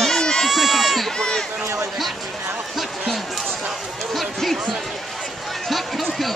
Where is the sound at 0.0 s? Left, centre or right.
Centre.